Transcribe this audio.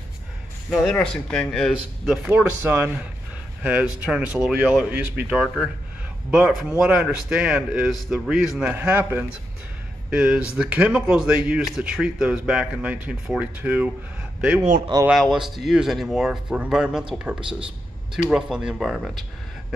Now, the interesting thing is the Florida sun has turned this a little yellow. It used to be darker. But from what I understand is the reason that happens is the chemicals they used to treat those back in 1942, they won't allow us to use anymore for environmental purposes. Too rough on the environment.